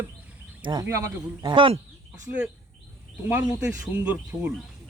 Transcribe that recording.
হ্যাঁ। তুমি আমাকে ভুল, আসলে তোমার মতো সুন্দর ফুল।